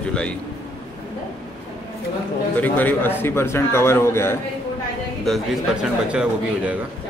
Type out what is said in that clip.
जुलाई करीब करीब 80% कवर हो गया है, 10-20% बचा है, वो भी हो जाएगा।